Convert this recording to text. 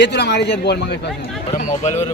हे तुला मारायचे बॉल मग मोबाईलवर.